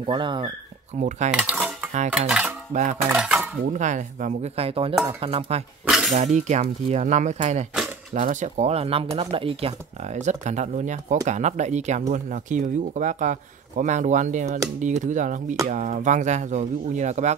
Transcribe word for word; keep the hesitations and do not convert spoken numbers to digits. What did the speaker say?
Có là một khay này, hai khay này, ba khay này, bốn khay này và một cái khay to nhất là năm khay. Và đi kèm thì năm cái khay này là nó sẽ có là năm cái nắp đậy đi kèm. Đấy, rất cẩn thận luôn nhá, có cả nắp đậy đi kèm luôn, là khi mà ví dụ các bác có mang đồ ăn đi, đi cái thứ ra nó không bị uh, văng ra. Rồi ví dụ như là các bác.